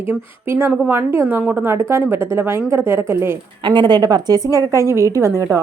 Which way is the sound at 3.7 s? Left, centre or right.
Right.